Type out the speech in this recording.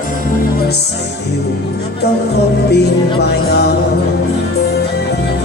成了金屋變敗瓦。